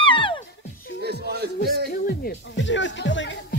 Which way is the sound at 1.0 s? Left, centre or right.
Right.